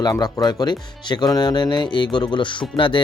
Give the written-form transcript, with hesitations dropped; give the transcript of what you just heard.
আমরা ক্রয় করি। সে কারণে এই গরুগুলো শুকনা।